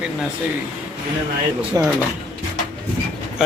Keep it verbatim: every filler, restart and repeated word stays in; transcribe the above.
ના સેવી. ચાલો.